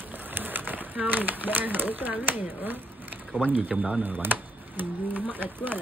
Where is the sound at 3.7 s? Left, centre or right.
Right.